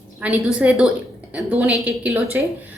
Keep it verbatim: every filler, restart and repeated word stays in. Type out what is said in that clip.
आणि दुसरे दो दोन एक एक किलोचे.